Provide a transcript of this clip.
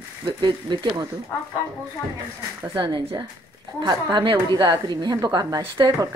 몇 개 모두? 아, 빵 고소한 냄새. 고소한 냄새? 밤에 우리가 그림이 햄버거 한번 시도해볼까?